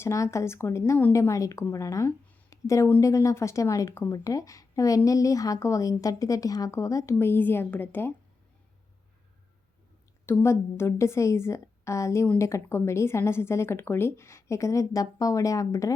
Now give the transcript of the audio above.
ಚೆನ್ನಾಗಿ ಕಲಿಸ್ಕೊಂಡಿದ್ದನ್ನ ಉಂಡೆ ಮಾಡಿ ಇಟ್ಕೊಂಬಿಡೋಣ. ಈ ಥರ ಉಂಡೆಗಳನ್ನ ಫಸ್ಟೇ ಮಾಡಿಟ್ಕೊಂಬಿಟ್ರೆ ನಾವು ಎಣ್ಣೆಯಲ್ಲಿ ಹಾಕುವಾಗ ಹಿಂಗೆ ತಟ್ಟಿ ತಟ್ಟಿ ಹಾಕುವಾಗ ತುಂಬ ಈಸಿ ಆಗಿಬಿಡುತ್ತೆ. ತುಂಬ ದೊಡ್ಡ ಸೈಜ್ ಅಲ್ಲಿ ಉಂಡೆ ಕಟ್ಕೊಬೇಡಿ, ಸಣ್ಣ ಸೈಜಲ್ಲೇ ಕಟ್ಕೊಳ್ಳಿ. ಯಾಕಂದರೆ ದಪ್ಪ ವಡೆ ಆಗಿಬಿಟ್ರೆ.